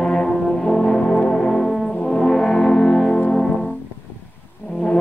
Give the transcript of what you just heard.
(no speech)